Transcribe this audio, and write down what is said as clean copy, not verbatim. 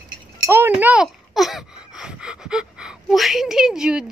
Oh no! Why did you